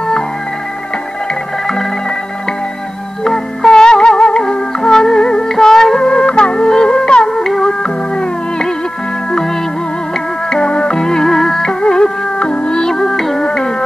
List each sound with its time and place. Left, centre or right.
3.3 s music: centre
7.8 s music: left
11.8 s music: left
12.9 s music: centre
13.5 s music: centre